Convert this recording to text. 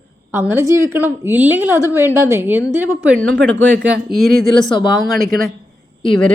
അങ്ങനെ ജീവിക്കണം. ഇല്ലെങ്കിൽ അതും വേണ്ടാന്നേ. എന്തിനിപ്പോൾ പെണ്ണും പിടക്കുകയൊക്കെ ഈ രീതിയിലുള്ള സ്വഭാവം കാണിക്കണേ? ഇവരെ.